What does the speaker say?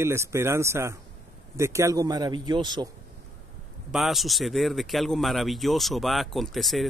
La esperanza de que algo maravilloso va a suceder, de que algo maravilloso va a acontecer.